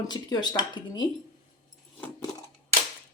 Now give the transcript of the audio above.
ಒಂದು ಚಿಟಿಕೆ ಅಷ್ಟು ಹಾಕಿದ್ದೀನಿ.